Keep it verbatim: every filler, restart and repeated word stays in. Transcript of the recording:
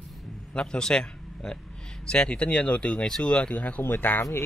Lắp theo xe. Đấy. Xe thì tất nhiên rồi, từ ngày xưa, từ hai không một tám thì.